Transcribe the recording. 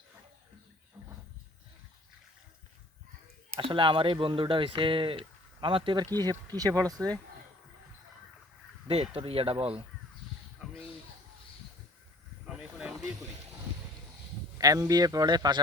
আসলে আমার এই বন্ধুটা হইছে, মামা তুই এবার কিসে কিসে পড়ছে দে তোর ইয়েটা বল। আমি এখন এমবিএ করি। এমবিএ পড়ে।